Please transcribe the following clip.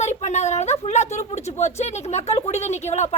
பண்ணாதனால தான் ஃபுல்லா துரு பிடிச்சி போச்சு. இன்னைக்கு மக்கள் குடி தண்ணிக்கு இவ்வளவு.